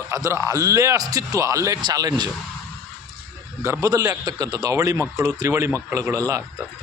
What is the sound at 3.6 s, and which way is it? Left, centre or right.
A man's voice, right.